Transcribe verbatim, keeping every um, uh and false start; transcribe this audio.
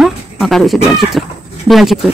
আঁকা রয়েছে দেয়াল চিত্র, দেয়াল চিত্র।